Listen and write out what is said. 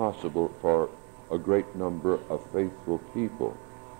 Possible for a great number of faithful people.